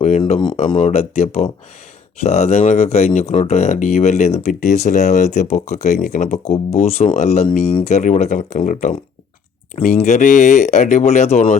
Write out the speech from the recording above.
വീണ്ടും നമ്മളിവിടെ എത്തിയപ്പോൾ സാധനങ്ങളൊക്കെ കഴിഞ്ഞിരിക്കണം കേട്ടോ. ഞാൻ ലീവല്ലേന്ന് പിറ്റേ ദിവസം രാവിലെ എത്തിയപ്പോൾ ഒക്കെ കഴിഞ്ഞിരിക്കണം. അപ്പോൾ കുബൂസും അല്ല മീൻകറി ഇവിടെ കിടക്കുന്നുണ്ട് കേട്ടോ. മീൻകറി അടിപൊളിയാണ് തോന്നുന്നു.